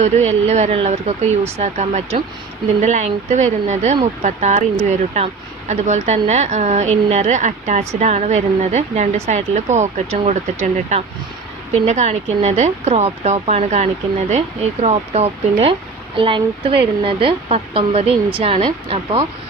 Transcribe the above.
ഒരു എല്ല് വരെ ഉള്ളവർക്കൊക്കെ യൂസ് ആക്കാൻ പറ്റും. ഇതിന്റെ ലെങ്ത്ത് വരുന്നത് 36 ഇഞ്ച് വരും കേട്ടോ. അതുപോലെ തന്നെ ഇന്നർ അറ്റാച്ച്ഡ് ആണ് വരുന്നത്. രണ്ട് സൈഡിൽ പോക്കറ്റും കൊടുത്തിട്ടുണ്ട് കേട്ടോ. പിന്നെ കാണിക്കുന്നത് ക്രോപ്പ് ടോപ്പാണ് കാണിക്കുന്നത്. ഈ ക്രോപ്പ് ടോപ്പിന്റെ ലെങ്ത്ത് വരുന്നത് 19 ഇഞ്ചാണ്. അപ്പോൾ